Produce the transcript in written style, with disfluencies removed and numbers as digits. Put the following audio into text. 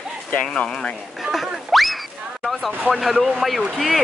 แก๊งน้องใหม่ เราสองคนทะลุมาอยู่ที่